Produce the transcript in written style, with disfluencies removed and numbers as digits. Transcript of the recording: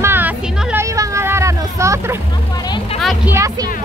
Así nos lo iban a dar a nosotros. Aquí a